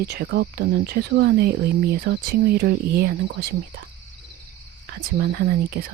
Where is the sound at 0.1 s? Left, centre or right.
Right.